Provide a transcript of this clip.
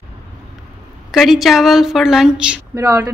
Kadhi chawal for lunch. मेरा।